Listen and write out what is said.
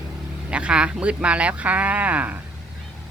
นะคะ มืดมาแล้วค่ะ